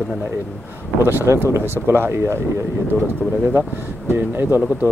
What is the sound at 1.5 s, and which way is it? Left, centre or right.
Speech, right.